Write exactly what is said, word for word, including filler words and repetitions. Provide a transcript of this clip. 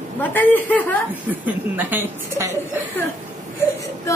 बता। नहीं। तो।